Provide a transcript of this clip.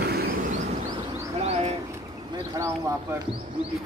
खड़ा है, मैं खड़ा हूँ वहाँ पर ड्यूटी।